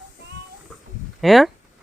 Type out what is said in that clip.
હે?